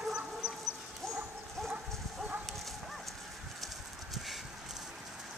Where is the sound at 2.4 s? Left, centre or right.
Centre.